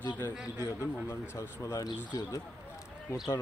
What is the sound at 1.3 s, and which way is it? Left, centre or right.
Speech, left.